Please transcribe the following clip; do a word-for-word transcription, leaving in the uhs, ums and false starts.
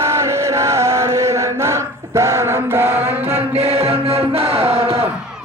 நானே நானே நன்னா தானம் தானம் நன்னே நன்னானாம்.